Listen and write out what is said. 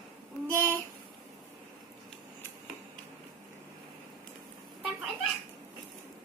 D.